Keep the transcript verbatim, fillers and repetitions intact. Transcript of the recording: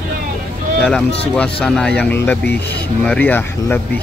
Dalam suasana yang lebih meriah, lebih.